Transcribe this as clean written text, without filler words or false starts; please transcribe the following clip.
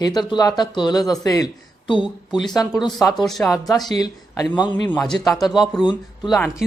हे तर तुला आता कळलंच असेल. तू पोलिसांकडून 7 वर्ष आत जाशील आणि मग मी माझी ताकद वापरून तुला आणखी.